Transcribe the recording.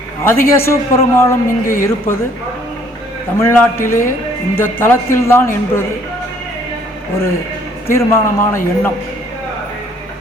ஆதிகேசவ பெருமாளும் இங்கே இருப்பது தமிழ்நாட்டிலே இந்த தலத்தில்தான் என்பது ஒரு தீர்மானமான எண்ணம்.